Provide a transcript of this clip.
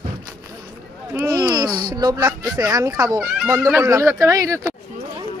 ইস, লোভ লাগতেছে, আমি খাবো, বন্ধ করলাম। যাচ্ছে ভাই, এটা তো।